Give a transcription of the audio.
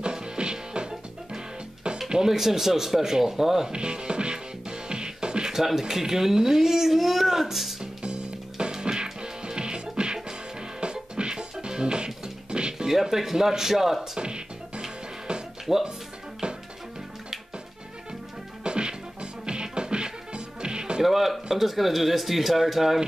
What makes him so special, huh? Time to kick you in the nuts! The epic nut shot! What? You know what? I'm just gonna do this the entire time.